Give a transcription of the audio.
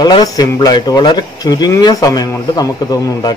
വളരെ സിമ്പിളായിട്ട് വളരെ ചുരുങ്ങിയ സമയം കൊണ്ട് നമുക്കിതൊന്ന് ഉണ്ടാക്കാം.